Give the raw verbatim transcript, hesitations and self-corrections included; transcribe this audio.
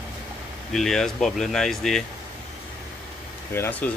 The layers bubbling nice there. When I